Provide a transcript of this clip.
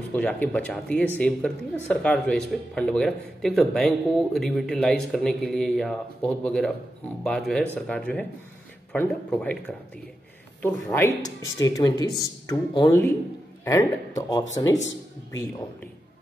उसको जाके बचाती है, सेव करती है। सरकार जो है इस पर फंड वगैरह, देखते तो बैंक को रिविटलाइज करने के लिए या बहुत वगैरह बात जो है सरकार जो है फंड प्रोवाइड कराती है। तो right statement is 2 only and the option is B only.